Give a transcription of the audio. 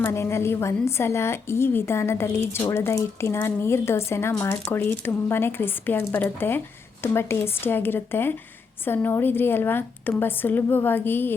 ಮನೆಯಲ್ಲಿ ಒಂದು ಸಲ ಈ ವಿಧಾನದಲ್ಲಿ ಜೋಳದ ಹಿಟ್ಟಿನ ನೀರು ದೋಸೆನ ಮಾಡ್ಕೊಳ್ಳಿ, ತುಂಬಾ ಕ್ರಿಸ್ಪಿಯಾಗಿ ಬರುತ್ತೆ, ತುಂಬ ಟೇಸ್ಟಿಯಾಗಿರುತ್ತೆ. ಸೊ ನೋಡಿದ್ರಿ ಅಲ್ವಾ, ತುಂಬ ಸುಲಭವಾಗಿ.